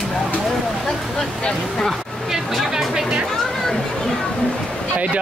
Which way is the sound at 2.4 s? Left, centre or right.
Centre.